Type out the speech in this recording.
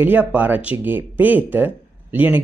Eliapparachchige Petha Liyanage.